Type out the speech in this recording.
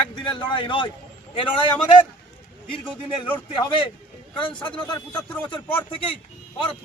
একদিনের লড়াই নয়, এ লড়াই আমাদের দীর্ঘদিনের লড়তে হবে। কারণ স্বাধীনতার 75 বছর পর থেকেই।